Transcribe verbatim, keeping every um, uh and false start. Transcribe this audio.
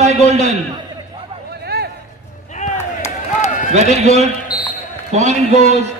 By Golden. Very good. Point goes.